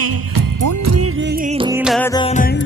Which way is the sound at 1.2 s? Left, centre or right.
Centre.